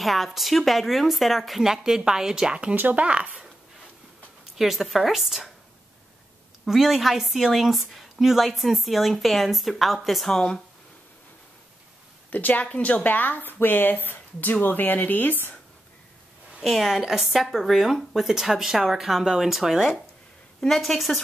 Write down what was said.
Have two bedrooms that are connected by a Jack and Jill bath. Here's the first. Really high ceilings, new lights and ceiling fans throughout this home. The Jack and Jill bath with dual vanities and a separate room with a tub shower combo and toilet. And that takes us